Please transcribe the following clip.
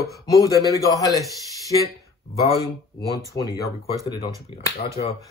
Moves that made me go, holy shit. Volume 120. Y'all requested it. Don't you be I got y'all.